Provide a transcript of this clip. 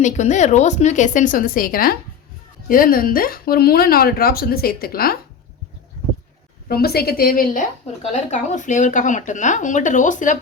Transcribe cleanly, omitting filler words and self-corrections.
இன்றைக்கி வந்து rose milk essence வந்து சேர்க்குறேன். இதை வந்து ஒரு 3-4 ட்ராப்ஸ் வந்து சேர்த்துக்கலாம். ரொம்ப சேர்க்க தேவையில்லை, ஒரு கலருக்காக ஒரு ஃப்ளேவருக்காக மட்டும்தான். உங்கள்கிட்ட ரோஸ் சிரப்